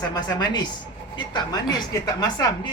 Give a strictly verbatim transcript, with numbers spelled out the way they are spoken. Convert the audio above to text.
Masam manis. Dia tak manis, dia tak masam. Dia.